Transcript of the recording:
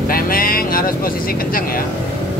Timing harus posisi kencang ya.